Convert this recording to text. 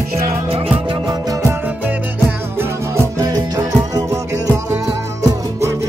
Come on, come on, come on, baby now. Come on, baby. Come on and work it all out.